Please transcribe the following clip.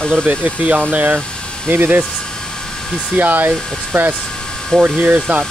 A little bit iffy on there. Maybe this PCI Express port here is not